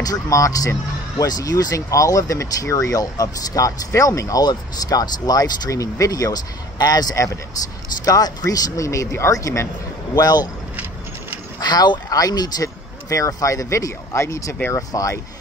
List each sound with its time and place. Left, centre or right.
0.0 s speech: left
4.4 s speech: left
10.1 s speech: left
11.6 s speech: left
14.8 s speech: left